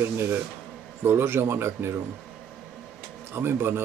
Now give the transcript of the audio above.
Բոլոր ժամանակներում ամեն բան։